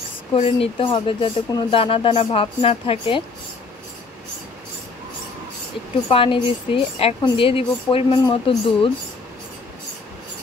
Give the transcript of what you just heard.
করে নিতে হবে যাতে কোনো দানা দানা ভাব না থাকে। একটু পানি দিছি, এখন দিয়ে দিব পরিমাণ মতো দুধ।